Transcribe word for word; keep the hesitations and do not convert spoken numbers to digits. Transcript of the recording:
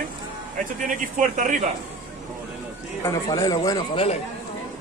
Esto tiene que ir fuerte arriba. Bueno, Falele, bueno, Falele.